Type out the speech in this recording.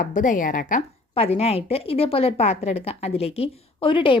തയ്യാറാക്കാം. അപ്പം അതിനായിട്ട് ഇതേപോലെ ഒരു പാത്രം എടുക്കാം. അതിലേക്ക് 1 ടേബിൾ